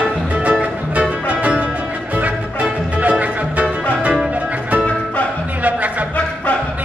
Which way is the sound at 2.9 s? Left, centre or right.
Right.